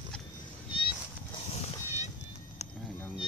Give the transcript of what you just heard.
Đang.